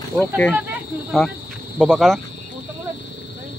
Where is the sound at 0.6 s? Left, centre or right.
Centre.